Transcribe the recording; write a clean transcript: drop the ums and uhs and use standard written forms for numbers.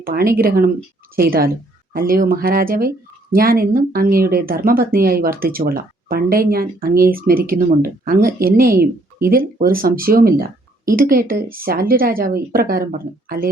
പാണിഗ്രഹണം ചെയ്താലും. അല്ലയോ മഹാരാജാവേ, ഞാൻ എന്നും അങ്ങയുടെ ധർമ്മപത്നിയായി വർത്തിച്ചുകൊള്ളാം. പണ്ടേ ഞാൻ അങ്ങയെ സ്മരിക്കുന്നുമുണ്ട്, അങ്ങ് എന്നെയും. ഇതിൽ ഒരു സംശയവുമില്ല. ഇത് കേട്ട് ശാല്യരാജാവ് ഇപ്രകാരം പറഞ്ഞു. അല്ലയോ